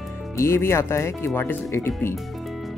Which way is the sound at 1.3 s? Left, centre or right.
Left.